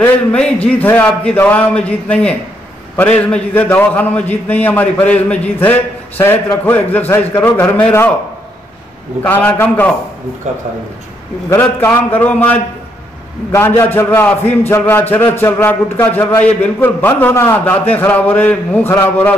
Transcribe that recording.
परहेज में ही जीत है आपकी, दवाओं में जीत नहीं है। परहेज में जीत है, दवाखानों में जीत नहीं है, हमारी परहेज में जीत है। सेहत रखो, एक्सरसाइज करो, घर में रहो, खाना कम खाओ, गुटखा खाने में गलत काम करो मत। गांजा चल रहा, अफीम चल रहा, चरस चल रहा, गुटखा चल रहा, ये बिल्कुल बंद होना। दांतें खराब हो रहे, मुंह खराब हो रहा।